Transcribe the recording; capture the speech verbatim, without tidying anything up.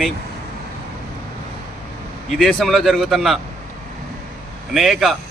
ఈ దేశంలో జరుగుతున్న అనేక.